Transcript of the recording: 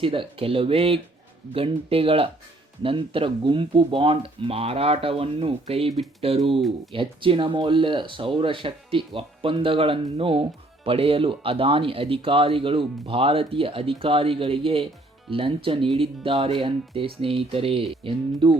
ಕೆಲವೇ ಗಂಟೆಗಳ ನಂತರ ಗುಂಪು ಬಾಂಡ್ ಮಾರಾಟವನ್ನು ಕೈಬಿಟ್ಟರು. ಹೆಚ್ಚಿನ ಮೌಲ್ಯದ ಸೌರಶಕ್ತಿ ಒಪ್ಪಂದಗಳನ್ನು ಪಡೆಯಲು ಅದಾನಿ ಅಧಿಕಾರಿಗಳು ಭಾರತೀಯ ಅಧಿಕಾರಿಗಳಿಗೆ ಲಂಚ ನೀಡಿದ್ದಾರೆ ಅಂತೆ ಸ್ನೇಹಿತರೆ ಎಂದು.